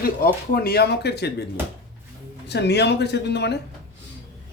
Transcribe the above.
অক্ষ নিয়ামকের ছেদবিন্দু। আচ্ছা, নিয়ামকের ছেদবিন্দু মানে?